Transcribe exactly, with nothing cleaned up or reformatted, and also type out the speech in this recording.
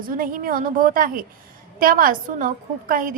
अजूनही मी अनुभवत आहे. त्या वास्तूनं खूप काही.